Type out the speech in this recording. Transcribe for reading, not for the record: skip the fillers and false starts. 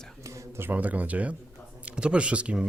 Też mamy taką nadzieję. A co powiesz wszystkim